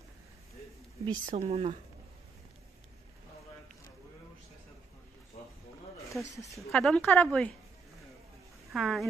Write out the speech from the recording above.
20 сомона. Кадом қарабой? Ҳа.